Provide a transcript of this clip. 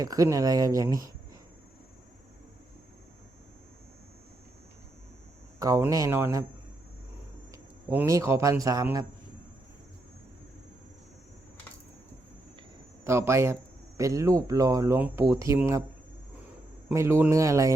ขึ้นอะไรครับอย่างนี้ เก่าแน่นอนครับ องค์นี้ขอ1,300ครับ ต่อไปครับเป็นรูปหล่อหลวงปู่ทิมครับ ไม่รู้เนื้ออะไร